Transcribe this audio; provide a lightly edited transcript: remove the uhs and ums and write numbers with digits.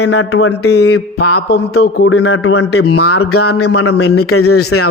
పాపంతో కూడినటువంటి మార్గాన్ని మనం ఎన్నిక చేసే.